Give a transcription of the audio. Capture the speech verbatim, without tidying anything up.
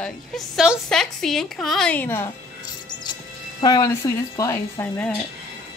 You're so sexy and kind. Probably one of the sweetest boys I met.